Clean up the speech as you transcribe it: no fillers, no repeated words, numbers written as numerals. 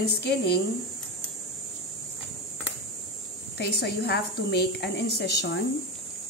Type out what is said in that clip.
Skinning, okay, so you have to make an incision.